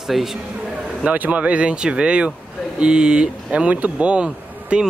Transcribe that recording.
Vocês. Na última vez a gente veio e é muito bom. Tem